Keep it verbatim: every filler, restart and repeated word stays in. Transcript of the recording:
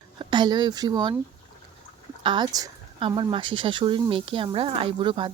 Hello everyone, আজ আমার মাসি শাশুড়ির মেয়েকে আমরা আইবুড়ো ভাত।